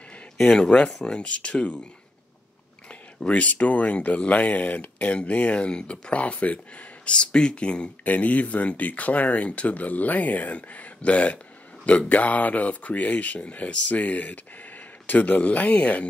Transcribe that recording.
In reference to restoring the land, and then the prophet speaking and even declaring to the land that the God of creation has said to the land.